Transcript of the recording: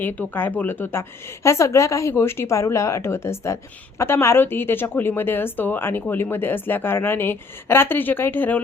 तो काय बोलत होता, ह्या सगळ्या काही गोष्टी पारूला आठवत असतात. आता मारुती त्याच्या खोलीमध्ये असतो आणि खोलीमध्ये असल्या कारणाने रात्री जे काही ठरवलं.